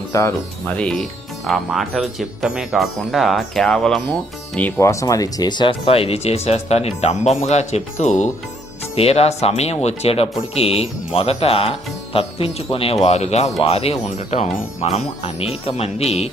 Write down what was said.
ఉంటారు. మరి ఆ మాటలు చెప్తమే కాకుండా కేవలము నీ కోసం అది చేసేస్తా, ఇది చేసేస్తా అని డంబముగా చెప్తూ తీరా సమయం వచ్చేటప్పటికి మొదట తప్పించుకునేవారుగా వారే ఉండటం మనము అనేక మంది.